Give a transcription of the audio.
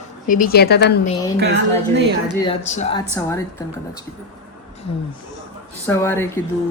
મે બી કહેતા હતા ને મેં ન્યૂઝમાં કાલ નહીં, આજે આજ સવારે જ તને કદાચ કીધું. સવારે કીધું.